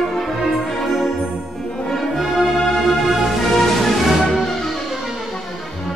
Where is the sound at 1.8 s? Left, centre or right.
Centre.